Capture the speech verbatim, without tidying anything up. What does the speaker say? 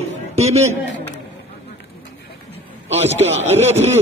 टीमें आज का रेफरी।